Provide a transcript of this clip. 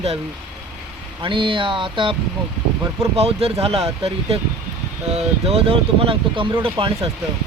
द्यावी. आणि आता भरपूर पाऊस जर झाला तर इथे जवळजवळ तुम्हाला तो कमरेएवढं पाणी साचतं.